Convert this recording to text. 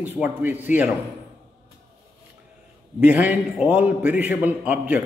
What we see around. Behind all perishable objects.